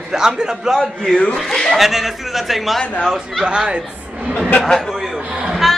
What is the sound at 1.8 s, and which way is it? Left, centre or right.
Speech, centre.